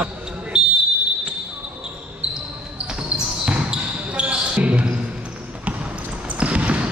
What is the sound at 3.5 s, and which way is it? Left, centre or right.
Basketball bounce, right.